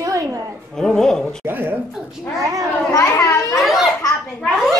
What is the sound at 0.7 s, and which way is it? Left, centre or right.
Speech, centre.